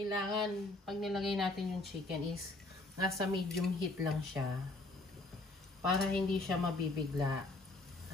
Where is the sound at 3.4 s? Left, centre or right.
Centre.